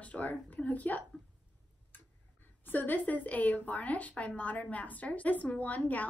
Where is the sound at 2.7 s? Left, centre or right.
Left.